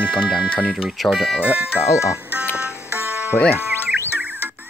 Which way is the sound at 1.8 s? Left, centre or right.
Left.